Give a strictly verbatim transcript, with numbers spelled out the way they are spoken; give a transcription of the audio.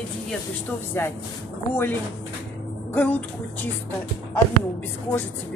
Диеты, что взять? Голень, грудку чисто одну, без кожицы.